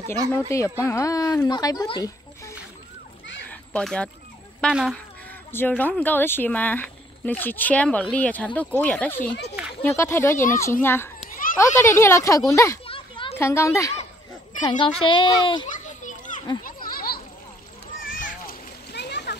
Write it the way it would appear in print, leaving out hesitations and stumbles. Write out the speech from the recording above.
Chị nó tiêu bông nó cái bút tí bỏ cho ba nó rồi giống câu đó gì mà nó chỉ chen bỏ lia chẳng đâu cố vậy đó gì nhưng có thay đổi gì nó chỉ nha. Ơ cái này thì là khởi cũng ta khởi công ta khởi công xe.